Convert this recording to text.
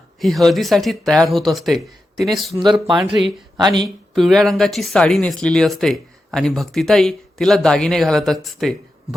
ही हळदीसाठी तयार होत असते. तिने सुंदर पांढरी आणि पिवळ्या रंगाची साडी नेसलेली असते आणि भक्तिताई तिला दागिने घालत असते.